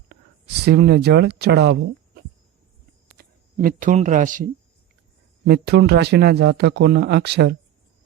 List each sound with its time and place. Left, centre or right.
0.1 s speech: right
3.2 s speech: right
5.5 s speech: right